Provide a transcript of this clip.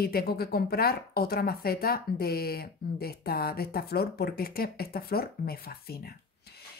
Y tengo que comprar otra maceta de esta flor porque es que esta flor me fascina.